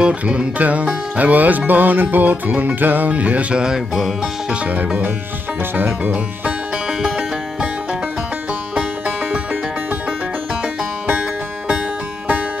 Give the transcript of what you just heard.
Portland town. I was born in Portland town. Yes, I was. Yes, I was. Yes, I was.